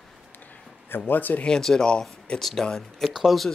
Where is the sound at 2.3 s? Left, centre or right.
Centre.